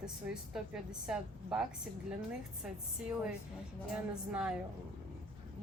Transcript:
Свої 150 баксів для них це цілий, Космос, да. я не знаю.